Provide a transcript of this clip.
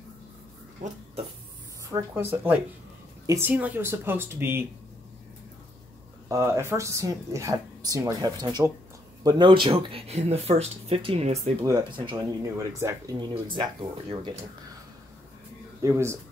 What the frick was that? Like, it seemed like it was supposed to be. At first, it seemed like it had potential, but no joke. In the first 15 minutes, they blew that potential, and you knew exactly what you were getting. It was.